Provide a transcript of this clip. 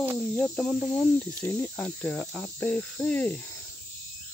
Lihat teman-teman, di sini ada ATV.